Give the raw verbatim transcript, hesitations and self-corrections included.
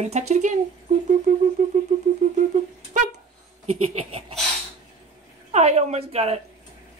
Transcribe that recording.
Gonna touch it again. Boop, boop, boop, boop, boop, boop, boop, boop, boop, boop, boop. Yeah. I almost got it.